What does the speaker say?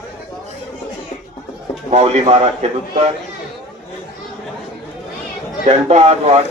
माऊली महाराज शेलुदकर त्यांचा आज.